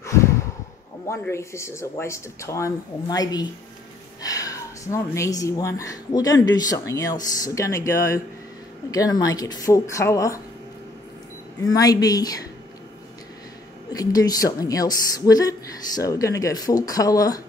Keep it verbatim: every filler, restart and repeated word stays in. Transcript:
I'm wondering if this is a waste of time, or maybe it's not an easy one. We're going to do something else. We're going to go, we're going to make it full colour. Maybe we can do something else with it. So we're going to go full colour.